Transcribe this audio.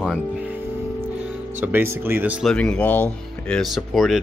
Pond. So basically this living wall is supported